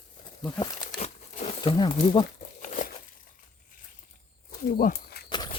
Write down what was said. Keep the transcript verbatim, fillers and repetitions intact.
มาครับ จมน้ำอยู่ปะ อยู่ปะ